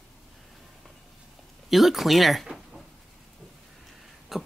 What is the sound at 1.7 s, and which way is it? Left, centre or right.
Speech, centre.